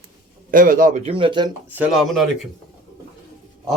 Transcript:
Evet abi, cümleten selamun aleyküm.